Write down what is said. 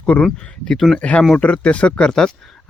करून तिथून ह्या मोटर ते सक करतात.